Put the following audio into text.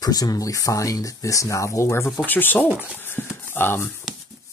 presumably find this novel wherever books are sold.